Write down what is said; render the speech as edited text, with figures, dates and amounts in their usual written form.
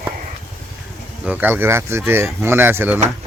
তো কালকে রাত্রিতে মনে আছিল না।